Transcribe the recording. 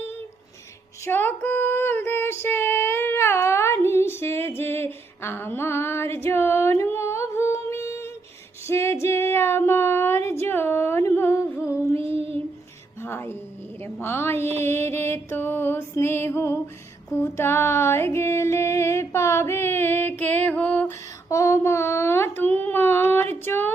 সকল দেশের রানী সেজে আমার জন্মভূমি, সে যে আমার জন্মভূমি। ভাইয়ের মায়ের তো স্নেহ কোথায় গেলে পাবে কেহ, ও মা তোমার।